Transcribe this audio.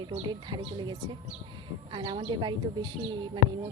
রোডের ধারে চলে গেছে। আর আমাদের বাড়ি তো বেশি মানে।